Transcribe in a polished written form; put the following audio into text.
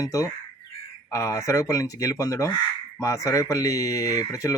సర్వేపల్లి నుంచి గెలుపొందడం మా సర్వేపల్లి ప్రజలు.